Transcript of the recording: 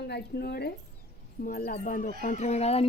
కట్టినోడే మళ్ళీ అబ్బాయి ఒక్కంతరమే కదా.